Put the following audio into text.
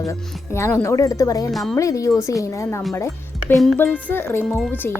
ഞാൻ ഒന്നുകൂടെ എടുത്ത് പറയാം, നമ്മളിത് യൂസ് ചെയ്യുന്നത് നമ്മുടെ പിമ്പിൾസ് റിമൂവ് ചെയ്യാൻ.